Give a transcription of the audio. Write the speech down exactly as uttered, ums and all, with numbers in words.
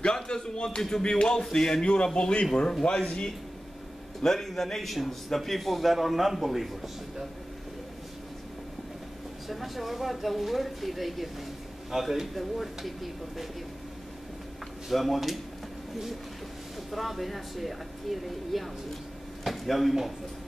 God doesn't want you to be wealthy and you're a believer, why is He letting the nations, the people that are non-believers? So Masha, what about the worthy they giving? Okay. The worthy people they give. ܠܐ ܡܘܕܝ؟ ܪܒܐ ܐܢܫ̈ܐ ܥܬܝܪ̈ܐ ܝܗܒܝ. ܝܗܒܝ ܡܘ؟